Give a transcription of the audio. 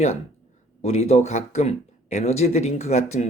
우리도 가끔 에너지 드링크 같은